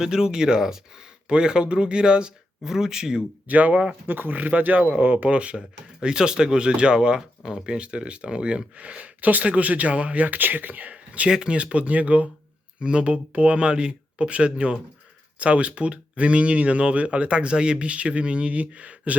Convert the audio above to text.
Drugi raz. Pojechał drugi raz, wrócił. Działa? No kurwa działa. O, proszę. I co z tego, że działa? O, 5400 mówiłem. Co z tego, że działa? Jak cieknie. Cieknie spod niego, no bo połamali poprzednio cały spód, wymienili na nowy, ale tak zajebiście wymienili, że